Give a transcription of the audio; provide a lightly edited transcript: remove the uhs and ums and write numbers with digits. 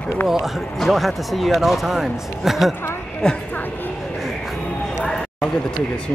Well, you don't have to see you at all times. I'll get the tickets.